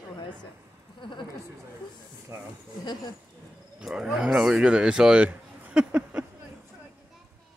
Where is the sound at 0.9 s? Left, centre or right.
Left.